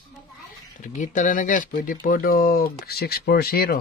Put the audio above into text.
Targita lang na guys, pwede po dog 640.